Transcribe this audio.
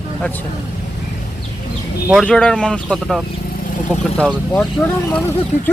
আচ্ছা, বড়জোড়ার মানুষ কতটা উপকৃত হবে? বড়জোড়ার মানুষের কিছু।